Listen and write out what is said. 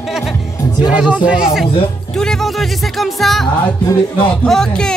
Tous les vendredis, c'est comme ça ? Ah, tous les, non, tous les 15. Ok.